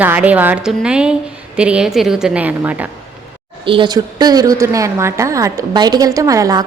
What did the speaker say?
ఆడేవి ఆడుతున్నాయి, తిరిగేవి తిరుగుతున్నాయి అనమాట. ఇక చుట్టూ తిరుగుతున్నాయి అనమాట. అటు బయటికి వెళ్తే మళ్ళీ.